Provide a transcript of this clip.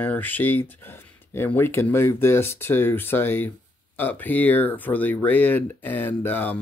Sheet, and we can move this to, say, up here for the red, and